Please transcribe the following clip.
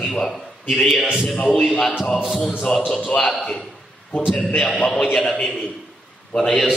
Biblia inasema huyu atawafunza watoto wake kutembea pamoja na mimi. Bwana Yesu.